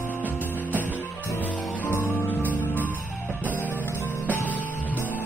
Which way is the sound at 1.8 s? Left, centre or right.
Left.